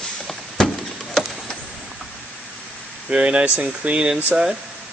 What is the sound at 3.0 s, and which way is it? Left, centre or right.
A man's voice, right.